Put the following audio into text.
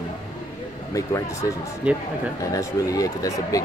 Make the right decisions. Yep, okay. And that's really it, because that's a big